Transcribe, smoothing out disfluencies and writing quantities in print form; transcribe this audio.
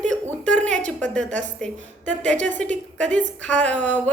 उतरण्याची पद्धत असते, तर त्याच्यासाठी कधीच.